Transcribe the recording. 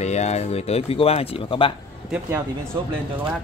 Để gửi tới quý cô bác anh chị và các bạn. Tiếp theo thì bên shop lên cho các bác.